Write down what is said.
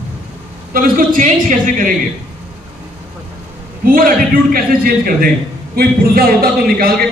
तो अब इसको चेंज कैसे करेंगे? पुअर एटीट्यूड कैसे चेंज कर दें? कोई पुर्जा होता तो निकाल के।